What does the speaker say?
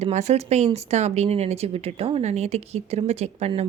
இது muscles pains தான் அப்படின்னு நினச்சி விட்டுட்டோம். நான் நேற்றுக்கு திரும்ப செக் பண்ண.